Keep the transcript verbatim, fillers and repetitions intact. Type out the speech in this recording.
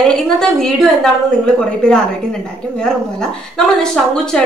ഇന്നത്തെ വീഡിയോ എന്താണെന്ന് നിങ്ങൾ കുറേ പേര് ആലോചിക്കുന്നുണ്ടായിരിക്കും. വേറൊന്നുമല്ല, നമ്മൾ ഇന്ന് ശങ്കുച്ചേട്ടൻ.